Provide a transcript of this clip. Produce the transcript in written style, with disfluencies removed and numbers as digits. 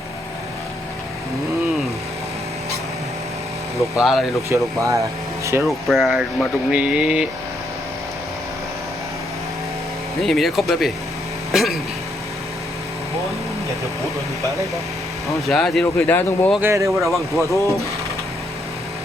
ลูกปลาอะไรลูกเชียร์ลูกปลาเชียร์ลูกปลามาตรงนี้ นี่มีได้ครบเลยพี่ โอ้ยอยากจะพูดว่ามีปลาอะไรบ้าง เอาใช่ที่เราเคยได้ต้องบอกแกเดี๋ยวว่าระวังตัวทุก